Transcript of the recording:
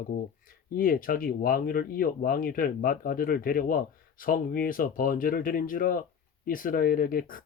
이에 자기 왕위를 이어 왕이 될 맏아들을 데려와 성 위에서 번제를 드린지라. 이스라엘에게.